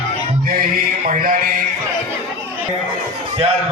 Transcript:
उद्याही महिलांनी त्याच.